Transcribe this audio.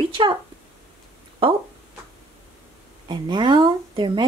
Reach up. Oh, and now they're